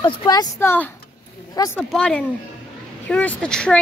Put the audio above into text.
Let's press the button. Here's the train.